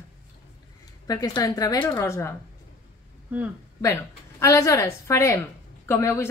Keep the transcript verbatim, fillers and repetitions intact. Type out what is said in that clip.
Perquè està entre verd o rosa. Mm. Bueno, aleshores farem, com heu vist.